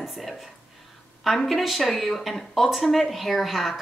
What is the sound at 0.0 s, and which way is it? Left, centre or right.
Speech, centre.